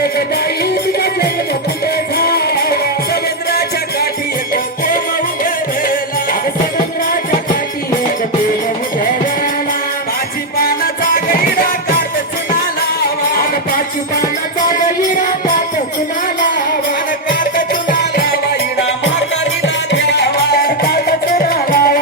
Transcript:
By, तुझा जन्म कुठे झाला? समुद्राच्या काठी एक कोम उगवला. अगं समुद्राच्या काठी एक कोम उगवला. पाची पानाचा गैडा कात चुना लावा. अगं पाची पानाचा गहिरा कात चुना लावा. अन कात चुना लावा, इडा महाकालीला द्यावा. कात चुना लावा.